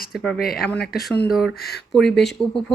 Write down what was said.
আসতে পারবে, এমন একটা সুন্দর পরিবেশ উপভোগ।